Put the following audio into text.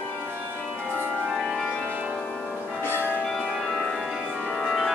(no speech)